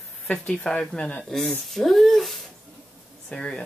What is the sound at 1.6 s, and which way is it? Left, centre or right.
Speech, centre.